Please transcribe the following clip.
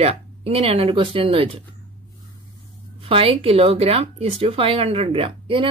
ഇങ്ങനെയാണ് ഒരു ക്വസ്റ്റ്യൻ എന്ന് വെച്ചു. 5 kilogram is to 500 gram. ഇതിനെ